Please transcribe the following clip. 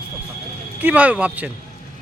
কিভাবে ভাবছেন?